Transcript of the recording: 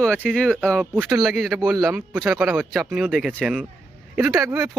আছে যে পোস্টার লাগিয়ে যেটা বললাম প্রচার করা হচ্ছে, আপনিও দেখেছেন, এটা তো একভাবে।